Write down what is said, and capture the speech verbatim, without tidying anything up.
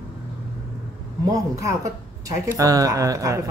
หม้อหุงข้าวก็ใช้แค่สองขา อ่าอ่า กระทะไฟ